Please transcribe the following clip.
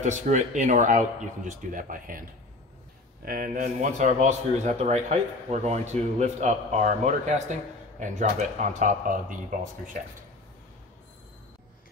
To screw it in or out, you can just do that by hand. And then once our ballscrew is at the right height, we're going to lift up our motor casting and drop it on top of the ball screw shaft.